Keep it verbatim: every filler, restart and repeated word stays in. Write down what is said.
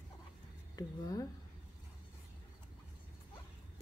Dua.